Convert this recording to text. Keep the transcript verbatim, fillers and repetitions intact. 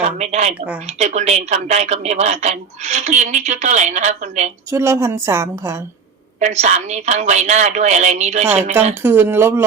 ทำไม่ได้หรอก ค่ะ แต่คุณแดงทำได้ก็ไม่ว่ากันครีมนี่ชุดเท่าไหร่นะคะคุณแดง ชุดละพันสามค่ะ พันสามนี่ทั้งใบหน้าด้วยอะไรนี้ด้วย ค่ะ ใช่ไหมคะ กลางคืนลบ